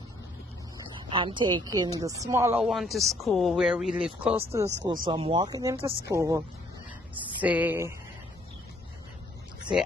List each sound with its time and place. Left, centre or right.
1.1 s a woman's voice: centre